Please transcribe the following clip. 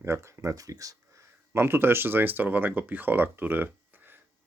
Jak Netflix. Mam tutaj jeszcze zainstalowanego Pi-hole'a, który